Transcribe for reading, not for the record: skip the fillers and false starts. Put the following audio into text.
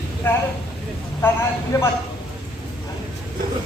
Sir, sir, শুনে পাচ্ছি।